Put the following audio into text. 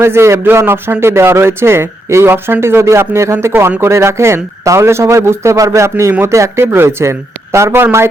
যে এভরিওয়ান অপশানটি দেওয়া রয়েছে, এই অপশানটি যদি আপনি এখান থেকে অন করে রাখেন তাহলে সবাই বুঝতে পারবে আপনি ইমোতে অ্যাক্টিভ রয়েছেন। তারপর মাই